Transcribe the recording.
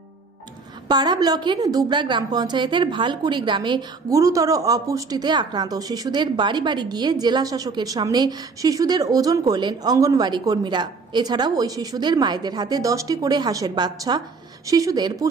পাড়া ব্লকের দুবরা গ্রাম পঞ্চায়েতের ভালকুড়ি গ্রামে গুরুতর অপুষ্টিতে আক্রান্ত শিশুদের বাড়ি বাড়ি গিয়ে জেলা শাসকের সামনে শিশুদের ওজন করলেন অঙ্গনওয়াড়ি কর্মীরা। এছাড়াও ওই শিশুদের মায়েদের হাতে 10টি করে হাঁসের বাচ্চা, শিশুদের।